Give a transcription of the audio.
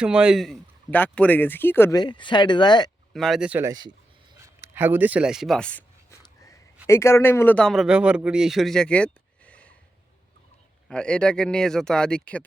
সময় ডাক পড়ে গেছে, কি করবে, সাইডে যায় মারা দিয়ে চলে আসি, হাগু দিয়ে চলে আসি, বাস। এই কারণেই মূলত আমরা ব্যবহার করি এই সরিষা ক্ষেত। আর এটাকে নিয়ে যত আদিক্ষেতা।